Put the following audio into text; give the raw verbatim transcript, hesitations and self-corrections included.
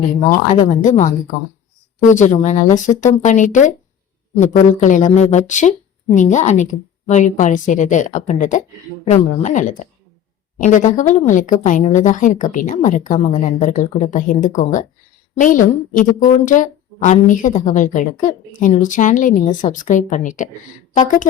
முடியுமோ அதை வந்து வாங்கிக்கோங்க. பூஜை ரூம்ல நல்லா சுத்தம் பண்ணிட்டு இந்த பொருட்கள் எல்லாமே வச்சு நீங்க அன்னைக்கு வழிபாடு செய்யறது அப்படின்றது ரொம்ப ரொம்ப நல்லது. இந்த தகவல் உங்களுக்கு பயனுள்ளதாக இருக்கு அப்படின்னா மறக்காம உங்க நண்பர்கள் கூட பகிர்ந்துக்கோங்க. மேலும் இது போன்ற ஆன்மீக தகவல்களுக்கு என்னோட சேனலை நீங்க சப்ஸ்கிரைப் பண்ணிட்டு பக்கத்துல.